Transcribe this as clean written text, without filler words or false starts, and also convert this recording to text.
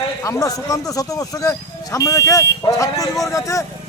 আমরা সুকান্ত শতবর্ষকে সামনে রেখে ছাত্র যুবর কাছে।